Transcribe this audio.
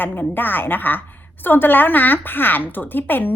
การเงินได้นะคะ ส่วนตัวแล้วนะผ่านจุดที่เป็น